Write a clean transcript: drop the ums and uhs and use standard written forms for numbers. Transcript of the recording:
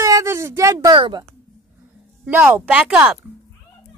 There, there's a dead burb. No, back up.